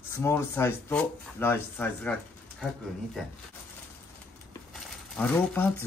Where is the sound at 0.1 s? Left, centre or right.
Centre.